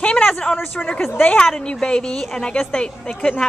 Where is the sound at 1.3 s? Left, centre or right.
Centre.